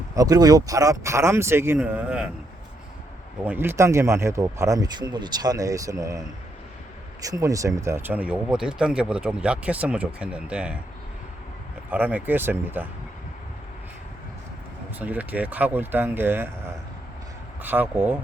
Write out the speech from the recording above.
그리고 요 바람 세기는 요건 1단계만 해도 바람이 충분히 차 내에서는 충분히 셉니다. 저는 요거보다 1단계보다 좀 약했으면 좋겠는데 바람이 꽤 셉니다. 우선 이렇게 카고 1단계, 카고.